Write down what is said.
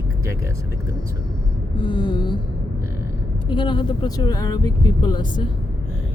জায়গা আছে, দেখতে পাচ্ছ? এখানে হয়তো প্রচুর আরবিক পিপল আছে। হ্যাঁ।